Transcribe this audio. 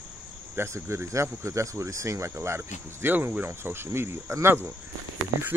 That's a good example because that's what it seems like a lot of people's dealing with on social media. Another one, if you feel